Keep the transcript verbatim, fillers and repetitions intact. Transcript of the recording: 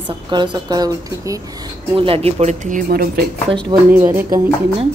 ସକାଳୁ ସକାଳୁ ଉଠିକି ମୁଁ ଲାଗି ପଡ଼ିଥିଲି ମୋର ବ୍ରେକଫାଷ୍ଟ ବନେଇବାରେ, କାହିଁକି ନା।